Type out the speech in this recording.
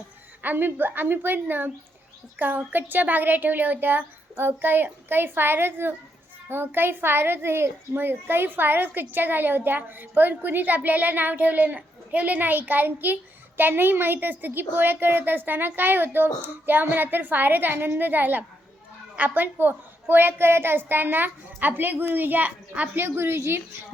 आम्ही पण कच्च्या भाकऱ्या ठेवल्या होत्या. काही फारच कच्च्या झाल्या होत्या, पण कुणीच आपल्याला नाव ठेवले नाही, कारण की त्यांनाही माहीत असतं की पोळ्या करत असताना काय होतो. तेव्हा मला तर फारच आनंद झाला. आपण पोळ्या करत असताना आपले गुरुजी.